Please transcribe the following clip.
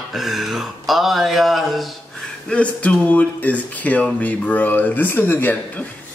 Oh my gosh. This dude is killing me, bro. This nigga get.